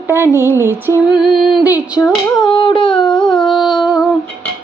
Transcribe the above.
నిలిచింది చూడు.